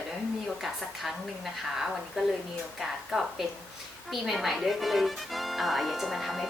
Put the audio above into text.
ได้มีโอกาสสักครั้งหนึ่งนะคะ วันนี้ก็เลยมีโอกาสก็เป็นปีใหม่ ๆ ด้วยก็เลย อยากจะมาทำให้